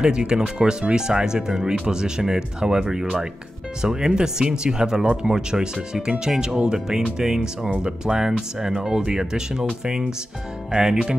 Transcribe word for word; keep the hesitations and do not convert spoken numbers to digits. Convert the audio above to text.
You can of course resize it and reposition it however you like. So in the scenes you have a lot more choices. You can change all the paintings, all the plants and all the additional things, and you can